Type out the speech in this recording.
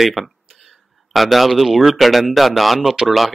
இறைவன், அதாவது உள்கடந்த அந்த ஆன்ம பொருளாக.